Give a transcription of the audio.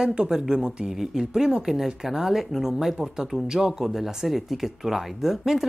Per due motivi. Il primo è che nel canale non ho mai portato un gioco della serie Ticket to Ride, mentre